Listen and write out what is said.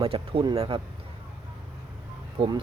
มาจากทุ่นนะครับ ผม